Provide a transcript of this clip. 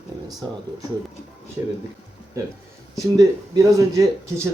Hemen sağa doğru şöyle çevirdik. Evet. Şimdi biraz önce keçe